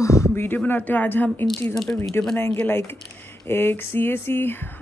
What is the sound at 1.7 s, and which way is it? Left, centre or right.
Speech, centre.